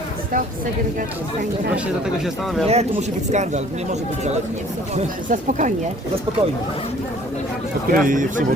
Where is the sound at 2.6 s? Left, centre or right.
Right.